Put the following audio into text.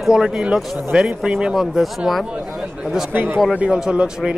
Quality looks very premium on this one, and the screen quality also looks really